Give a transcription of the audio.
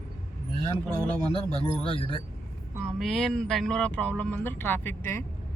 Main problem ಅಂದ್ರೆ ಬೆಂಗಳೂರದಾಗ ಇದೆ. Main ಬೆಂಗಳೂರ problem ಅಂದ್ರೆ ಟ್ರಾಫಿಕ್ದೇ.